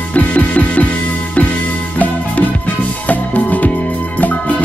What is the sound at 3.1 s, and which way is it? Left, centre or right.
Music, left.